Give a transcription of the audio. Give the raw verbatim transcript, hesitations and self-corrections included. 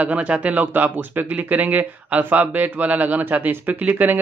लगाना चाहते हैं लॉक तो आप उस पर क्लिक करेंगे, अल्फ़ाबेट वाला लगाना चाहते हैं इस पर क्लिक करेंगे।